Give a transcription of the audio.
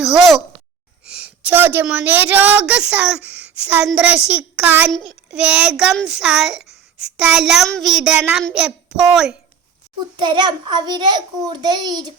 ഹോ. ചോദ്യം 1. രോഗ സന്ദർശിക്കാൻ വേഗം സ്ഥലം വിടണം എപ്പോൾ? ഉത്തരം: അവിടെ കൂടുതൽ.